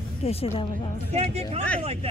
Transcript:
They said that was awesome. Can't get counter like that.